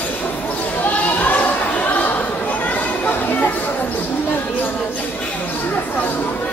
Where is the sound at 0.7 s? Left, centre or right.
Left.